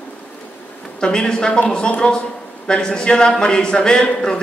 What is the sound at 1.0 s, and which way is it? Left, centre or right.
A man's voice, centre.